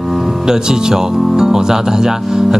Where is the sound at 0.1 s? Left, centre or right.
Centre.